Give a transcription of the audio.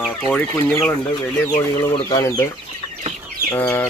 കോഴി കുഞ്ഞുങ്ങളുണ്ട്, വലിയ കോഴികൾ കൊടുക്കാനുണ്ട്.